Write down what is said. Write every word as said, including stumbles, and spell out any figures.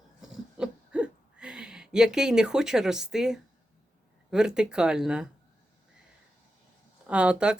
Який не хоче рости вертикально. А отак.